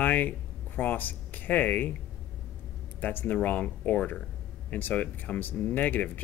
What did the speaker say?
I cross K, that's in the wrong order. And so it becomes negative.